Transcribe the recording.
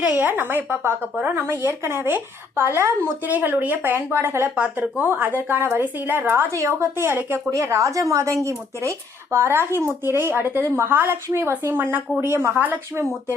முத்திரையை நம்ம இப்போ பார்க்க போகிறோம். நம்ம ஏற்கனவே பல முத்திரைகளுடைய பயன்பாடுகளை பார்த்துருக்கோம். அதற்கான வரிசையில் ராஜயோகத்தை அளிக்கக்கூடிய ராஜமாதங்கி முத்திரை, வாராகி முத்திரை, அடுத்தது மகாலட்சுமி வசியம் பண்ணக்கூடிய மகாலட்சுமி முத்திரை.